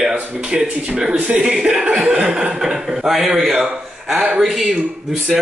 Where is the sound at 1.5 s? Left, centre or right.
Centre.